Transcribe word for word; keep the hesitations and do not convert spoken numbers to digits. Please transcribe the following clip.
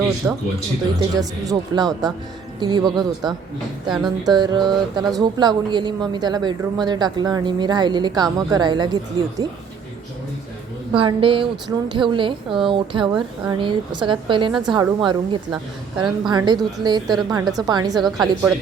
होतं. तो इथे जस्ट झोपला होता, टी व्ही बघत होता. त्यानंतर त्याला झोप लागून गेली. मग मी त्याला बेडरूममध्ये टाकलं आणि मी राहिलेली कामं करायला घेतली होती. भांडे उचलून ठेवले ओठ्यावर आणि सगळ्यात पहिले ना झाडू मारून घेतला, कारण भांडे धुतले तर भांड्याचं पाणी सगळं खाली पडतं.